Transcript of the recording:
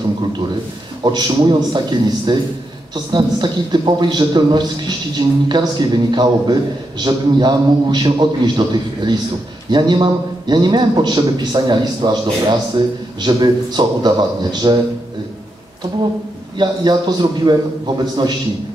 Kultury, otrzymując takie listy, to z takiej typowej rzetelności dziennikarskiej wynikałoby, żebym ja mógł się odnieść do tych listów. Ja nie miałem potrzeby pisania listu aż do prasy, żeby co udowadniać, że to było, ja to zrobiłem w obecności.